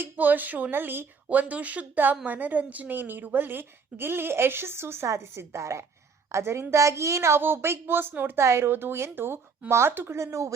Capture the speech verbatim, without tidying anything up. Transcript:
Big boss ಶೋನಲ್ಲಿ ಒಂದು ಶುದ್ಧ ಮನರಂಜನೆ ನೀಡುವಲ್ಲಿ ಗಿಲ್ಲಿ ಯಶಸ್ಸು ಸಾಧಿಸಿದ್ದಾರೆ. ಅದರಿಂದಾಗಿಯೇ ನಾವು ಬಿಗ್ ಬಾಸ್ ನೋಡ್ತಾ ಇರೋದು ಎಂದು ಮಾತುಗಳನ್ನು.